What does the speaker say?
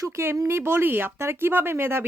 এমনি বলি, আপনারা কিভাবে মেধাবী?